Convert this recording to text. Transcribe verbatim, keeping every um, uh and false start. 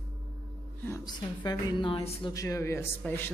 Yeah, so very nice, luxurious, spacious.